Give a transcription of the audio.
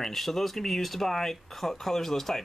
So those can be used to buy colors of those types.